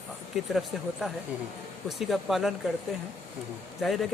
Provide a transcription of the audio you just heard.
की तरफ से होता है, उसी का पालन करते हैं। जाहिर है।